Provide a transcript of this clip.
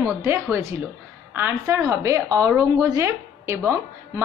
মধ্যে হয়েছিল? আনসার হবে ঔরঙ্গজেব এবং।